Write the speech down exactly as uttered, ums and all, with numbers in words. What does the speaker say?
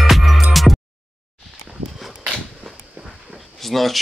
Znači,